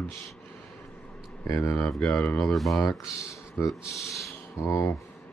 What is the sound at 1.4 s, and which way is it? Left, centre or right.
Speech, left.